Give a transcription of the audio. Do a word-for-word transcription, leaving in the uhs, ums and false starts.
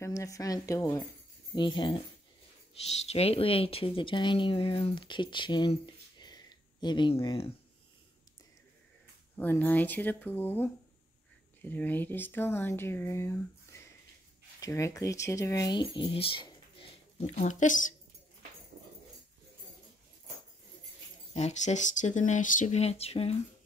From the front door, we have straightway to the dining room, kitchen, living room. One eye to the pool. To the right is the laundry room. Directly to the right is an office. Access to the master bathroom.